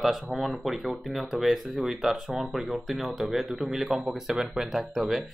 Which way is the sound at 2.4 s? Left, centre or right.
Centre.